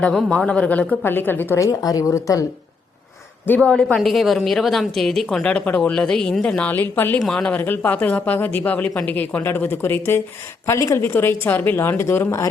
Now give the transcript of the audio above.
மாணவர்களுக்கு பள்ளிக்கல்வித்துறை அறிவுறுத்தல். தீபாவளி பண்டிகை வரும் 20ஆம் தேதி கொண்டாடப்பட உள்ளது. இந்த நாளில் பள்ளி மாணவர்கள் பாதுகாப்பாக தீபாவளி பண்டிகை கொண்டாடுவது குறித்து பள்ளிக்கல்வித்துறை சார்பில் ஆண்டுதோறும்.